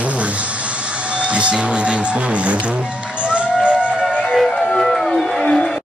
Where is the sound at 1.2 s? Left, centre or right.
Right.